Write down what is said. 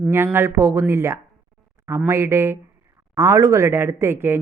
ഞങ്ങൾ പോകുന്നില്ല. അമ്മയുടെ ആളുകളുടെ അടുത്തേക്ക്.